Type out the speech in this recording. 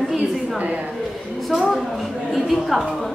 ఈజీగా. సో ఇది కప్.